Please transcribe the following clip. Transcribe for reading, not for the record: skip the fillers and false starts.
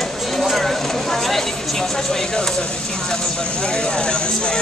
And it can change which way it goes. So if you change that little button here, it'll go down this way.